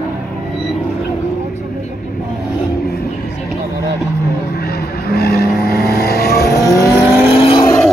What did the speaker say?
(no speech)